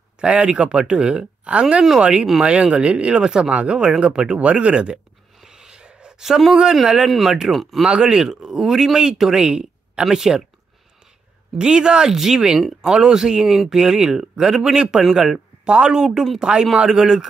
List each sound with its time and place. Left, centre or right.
0.2 s speech: right
5.4 s a sound: centre
6.2 s speech: centre
7.1 s speech: centre
7.8 s speech: centre
10.0 s speech: centre
11.5 s speech: right